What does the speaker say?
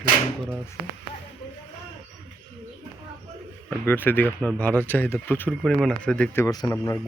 করা আছে। আর ভিউয়ার্স, এদিকে আপনার ভাড়ার চাহিদা প্রচুর পরিমাণ আছে, দেখতে পাচ্ছেন আপনার।